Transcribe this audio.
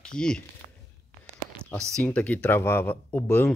Aqui, a cinta que travava o banco.